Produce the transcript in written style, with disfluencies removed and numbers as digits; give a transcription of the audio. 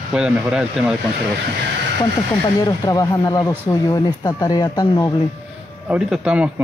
Pueda mejorar el tema de conservación. ¿Cuántos compañeros trabajan al lado suyo en esta tarea tan noble? Ahorita estamos